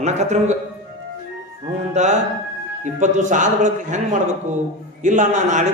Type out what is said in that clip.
ಅನ್ನಕತ್ರ ಅವಂಗ. ಅವಂದ 20 ದಿವಸ ಆದ ಬಳಿಕ ಹೆಂಗೆ ಮಾಡಬೇಕು? ಇಲ್ಲ, ನಾನು ನಾಳೆ.